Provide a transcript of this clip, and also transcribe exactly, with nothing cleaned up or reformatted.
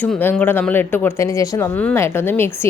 കൂടെ നമ്മൾ ഇട്ട് കൊടുത്തതിന് ശേഷം നന്നായിട്ടൊന്ന് മിക്സ്.